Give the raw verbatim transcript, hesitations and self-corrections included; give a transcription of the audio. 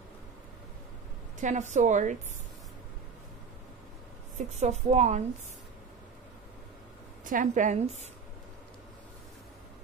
Ten of Swords, Six of Wands, Temperance.